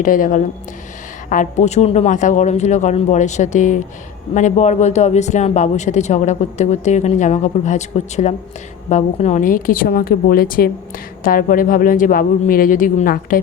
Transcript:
সেটাই দেখালাম। আর প্রচণ্ড মাথা গরম ছিল, কারণ বরের সাথে, মানে বর বলতে অবভিয়াসলি আমার বাবুর সাথে ঝগড়া করতে করতে এখানে জামা কাপড় ভাঁজ করছিলাম। বাবু ওখানে অনেক কিছু আমাকে বলেছে। তারপরে ভাবলাম যে বাবুর মেরে যদি নাকটায়।